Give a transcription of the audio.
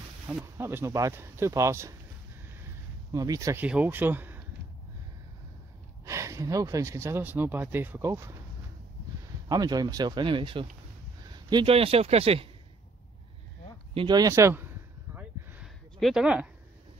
That was no bad. 2 pars. A wee tricky hole, so you know, things considered, it's no bad day for golf. I'm enjoying myself anyway, so you enjoy yourself, Chrissy? Yeah. You enjoying yourself? Aye. It's good, isn't it?